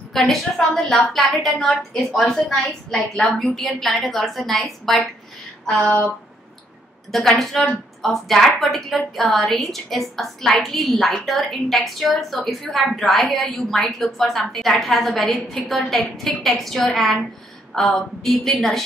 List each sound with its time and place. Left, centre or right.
0.1 s a woman's voice: centre
5.7 s a woman's voice: centre
7.1 s a woman's voice: centre